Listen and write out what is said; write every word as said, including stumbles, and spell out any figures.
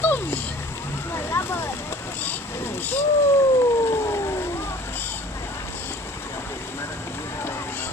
เหมือนระเบิดเลย